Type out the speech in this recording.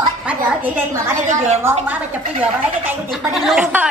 Bà chở chị đi mà bà thấy cái dừa ngon quá, bà chụp cái dừa, bà lấy cái cây của chị bà đi luôn.